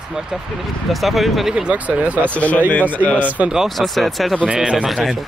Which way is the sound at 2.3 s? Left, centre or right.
Left.